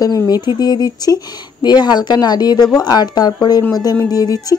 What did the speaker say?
আমি মেথি দিয়ে দিচ্ছি, দিয়ে হালকা নাড়িয়ে দেবো। আর তারপরে এর মধ্যে আমি দিয়ে দিচ্ছি